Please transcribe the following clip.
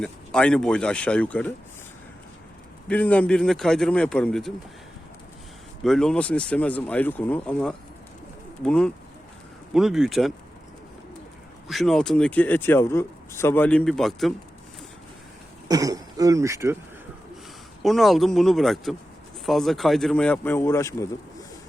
Aynı boyda aşağı yukarı. Birinden birine kaydırma yaparım dedim. Böyle olmasını istemezdim, ayrı konu ama bunu büyüten kuşun altındaki et yavru sabahleyin bir baktım ölmüştü. Onu aldım, bunu bıraktım. Fazla kaydırma yapmaya uğraşmadım.